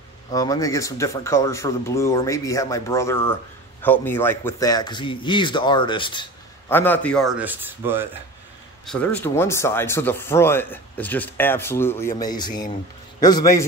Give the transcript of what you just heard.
I'm gonna get some different colors for the blue, or maybe have my brother help me like with that, because he's the artist. I'm not the artist, but so there's the one side. So the front is just absolutely amazing. It was amazing.